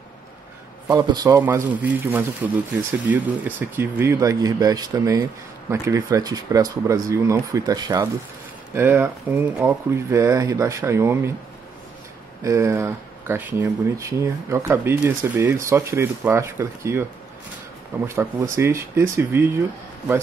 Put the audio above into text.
Fala pessoal, mais um vídeo, mais um produto recebido. Esse aqui veio da GearBest também, naquele frete expresso para o Brasil, não fui taxado. É um óculos VR da Xiaomi, caixinha bonitinha. Eu acabei de receber ele, só tirei do plástico aqui, ó, para mostrar com vocês. Esse vídeo vai